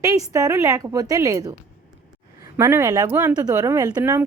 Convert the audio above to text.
ఇస్తారు, లేకపోతే లేదు. మనం ఎలాగో అంత దూరం వెళ్తున్నాం.